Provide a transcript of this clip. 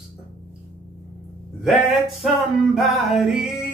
That somebody.